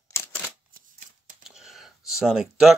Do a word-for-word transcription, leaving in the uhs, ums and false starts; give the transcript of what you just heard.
Sonic Duck.